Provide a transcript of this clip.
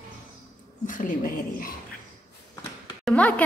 نخليوه يريح. ما.